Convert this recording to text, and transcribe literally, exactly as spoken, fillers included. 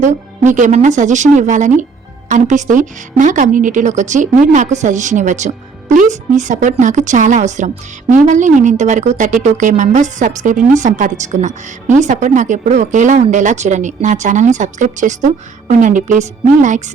మీకేమన్నా సజెషన్ ఇవ్వాలని అనిపిస్తే నా కమ్యూనిటీలోకి వచ్చి మీరు నాకు సజెషన్ ఇవ్వచ్చు. Please, me support నాకు చాలా అవసరం. మీ వల్లే నేను ఇంతవరకు thirty two K members సబ్స్క్రైబర్ని సంపాదించుకున్నా. మీ సపోర్ట్ నాకు ఎప్పుడూ ఒకేలా ఉండేలా చూడండి. నా ఛానల్ని సబ్స్క్రైబ్ చేస్తూ ఉండండి please. Me likes.